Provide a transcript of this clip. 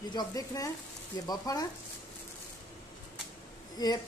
ये जो आप देख रहे हैं ये बफर है, ये।